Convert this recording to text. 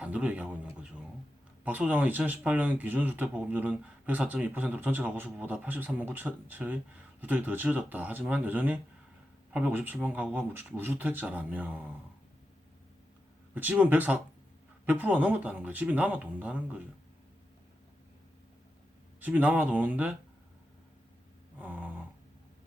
반대로 얘기하고 있는 거죠. 박 소장은 2018년 기준 주택 보급률은 104.2%로 전체 가구 수보다 83만 9천 채의 주택이 더 지어졌다. 하지만 여전히 857만 가구가 무주택자라며 집은 104, 100%가 넘었다는 거예요. 집이 남아 돈다는 거예요. 집이 남아 도는데.